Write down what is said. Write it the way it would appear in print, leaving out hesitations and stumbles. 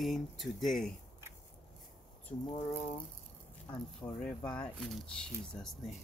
Today, tomorrow, and forever in Jesus' name.